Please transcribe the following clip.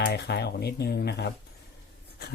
คลายออกนิดนึงนะครับ